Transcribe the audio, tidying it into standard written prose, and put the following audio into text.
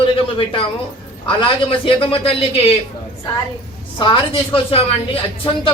ఊరేగింపు పెట్టాము. అలాగే మా సీతమ్మ తల్లికి సారి తీసుకొచ్చామండి. అత్యంత.